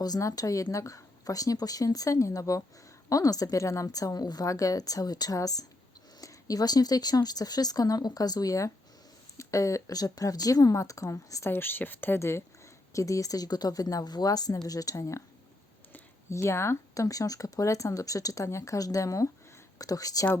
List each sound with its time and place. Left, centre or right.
0.2 s a woman's voice: left
11.5 s speech: left
12.9 s a woman's voice: left
16.3 s speech: left
16.9 s a woman's voice: left